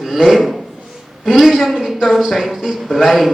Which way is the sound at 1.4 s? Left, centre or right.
Centre.